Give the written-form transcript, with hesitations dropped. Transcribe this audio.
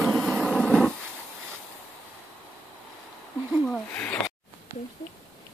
What?